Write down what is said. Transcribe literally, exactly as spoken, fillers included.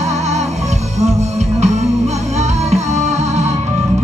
어려움.